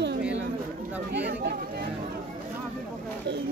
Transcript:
மேல வந்து.